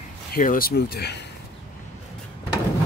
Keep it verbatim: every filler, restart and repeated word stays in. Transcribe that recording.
Here, let's move to.